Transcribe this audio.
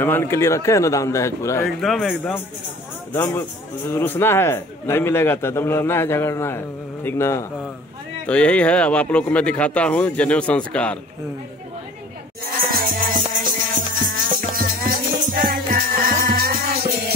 मेहमान के लिए रखे हैं ना दान दहेज पूरा। एकदम एकदम एकदम रुसना है, नहीं मिलेगा तो एकदम लड़ना है, झगड़ना है, ठीक ना। तो यही है। अब आप लोग को मैं दिखाता हूँ जनेऊ संस्कार।